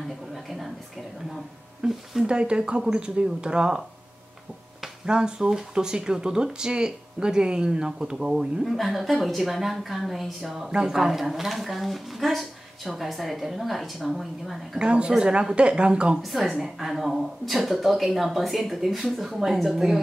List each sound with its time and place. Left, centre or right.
1.8 s speech: centre
5.0 s speech: centre
8.7 s a woman's voice: centre
14.8 s speech: centre
16.2 s a woman's voice: centre